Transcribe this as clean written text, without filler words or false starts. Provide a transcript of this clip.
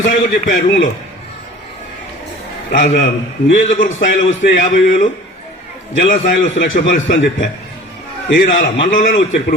ఒకసారి కూడా చెప్పా రూమ్లో, నియోజకవర్గ స్థాయిలో వస్తే 50,000, జిల్లా స్థాయిలో వస్తే 1,00,000 రూపాయలు ఇస్తానని చెప్పా. ఏ రాలా, మండలంలోనే వచ్చారు. ఇప్పుడు.